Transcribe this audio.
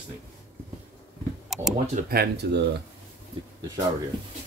I want you to pan into the shower here.